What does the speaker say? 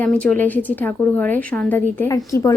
আমি চলে এসেছি ঠাকুর ঘরে সন্ধ্যা দিতে। আর কি বল।